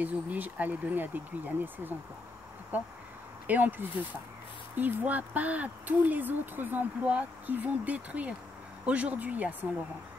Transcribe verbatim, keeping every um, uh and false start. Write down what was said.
Les oblige à les donner à des Guyanais, ces emplois. D'accord? Et en plus de ça, ils ne voient pas tous les autres emplois qui vont détruire. Aujourd'hui, à Saint-Laurent,